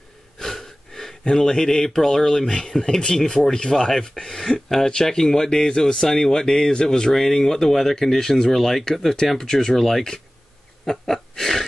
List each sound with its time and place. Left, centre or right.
0.4 s gasp: centre
1.2 s speech: centre
4.2 s a sound: centre
4.6 s speech: centre
6.0 s speech: centre
10.9 s wheeze: centre